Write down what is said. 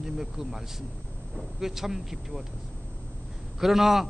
그 말씀, 그게 참 깊이 와 닿습니다. 그러나.